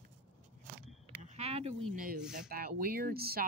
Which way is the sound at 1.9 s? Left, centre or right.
Right.